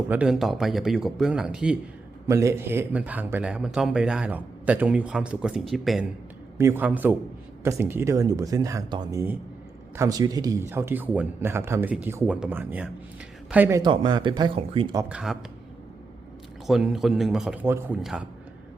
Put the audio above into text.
แล้วเดินต่อไปอย่าไปอยู่กับเบื้องหลังที่มันเละเทะมันพังไปแล้วมันซ่อมไปได้หรอก แต่จงมีความสุขกับสิ่งที่เป็น มีความสุขกับสิ่งที่เดินอยู่บนเส้นทางตอนนี้ ทำชีวิตให้ดีเท่าที่ควรนะครับทำในสิ่งที่ควรประมาณเนี้ย ไพ่ใบต่อมาเป็นไพ่ของ Queen of Cup คนคนหนึ่งมาขอโทษคุณครับ